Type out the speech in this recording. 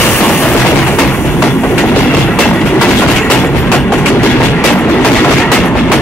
(no speech)